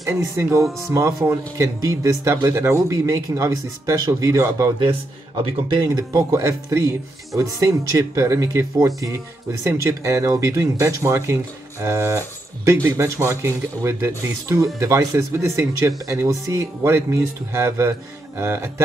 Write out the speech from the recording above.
Any single smartphone can beat this tablet, and I will be making obviously special video about this. I'll be comparing the Poco F3 with the same chip, Redmi K40 with the same chip, and I'll be doing benchmarking, big benchmarking with these two devices with the same chip, and you will see what it means to have a